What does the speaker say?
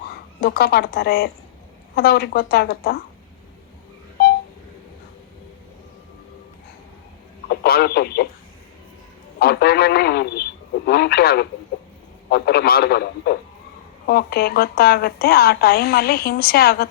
ದುಃಖ ಪಡ್ತಾರೆ, ಅದು ಅವ್ರಿಗೆ ಗೊತ್ತಾಗುತ್ತಾ? ಗೊತ್ತಾಗುತ್ತಂತೆ. ಆ ಟೈಮಲ್ಲಿ ಹಿಂಸೆ ಆಗುತ್ತಂತೆ, ಆ ತರ ಮಾಡಬೇಡ ಅಂತ. ಓಕೆ, ಗೊತ್ತಾಗುತ್ತೆ. ಆ ಟೈಮಲ್ಲಿ ಹಿಂಸೆ ಆಗುತ್ತೆ.